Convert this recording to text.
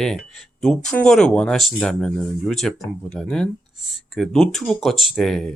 높은 거를 원하신다면은 이 제품보다는 그 노트북 거치대.